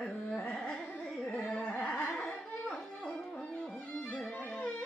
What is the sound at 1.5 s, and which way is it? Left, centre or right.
Carnatic music, left.